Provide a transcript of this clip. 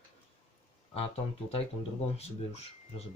A tą tutaj, tą drugą sobie już rozebrałem.